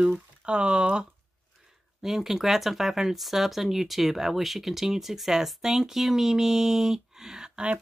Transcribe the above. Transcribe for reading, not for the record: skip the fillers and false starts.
Oh, Lynn, congrats on 500 subs on YouTube. I wish you continued success. Thank you, Mimi. I